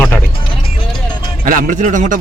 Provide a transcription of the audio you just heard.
അല്ല, അമ്പലത്തിലോട്ട് അങ്ങോട്ടാ.